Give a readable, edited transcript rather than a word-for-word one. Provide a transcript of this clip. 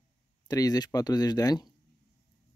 30-40 de ani.